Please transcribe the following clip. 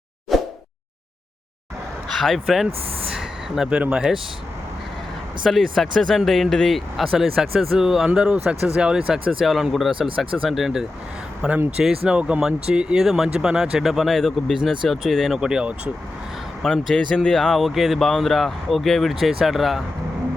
Hi friends, నా పేరు మహేష్. అసలు ఈ సక్సెస్ అంటే ఏంటిది? అసలు ఈ సక్సెస్, అందరూ సక్సెస్ కావాలి, సక్సెస్ కావాలనుకుంటారు. అసలు సక్సెస్ అంటే ఏంటిది? మనం చేసిన ఒక మంచి, ఏదో మంచి పనా చెడ్డ పనా, ఏదో ఒక బిజినెస్ కావచ్చు, ఏదైనా ఒకటి కావచ్చు. మనం చేసింది ఓకే ఇది బాగుందిరా, ఓకే వీడు చేశాడురా.